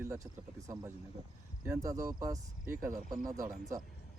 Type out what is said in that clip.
जिल्हा छत्रपती संभाजीनगर यांचा जवळपास 1050 झाडांचा.